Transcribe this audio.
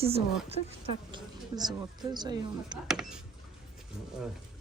Złotych, taki złoty zajączek.